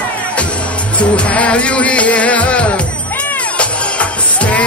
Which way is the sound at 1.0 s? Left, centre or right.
Left.